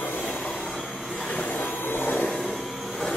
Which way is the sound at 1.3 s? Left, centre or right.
Left.